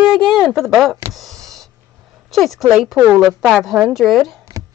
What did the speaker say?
Again for the Bucks. Chase Claypool of 500.